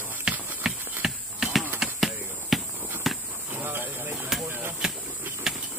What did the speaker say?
There you go. See how it's nice and forceful?